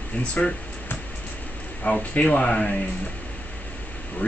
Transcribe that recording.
Insert. Al Kaline.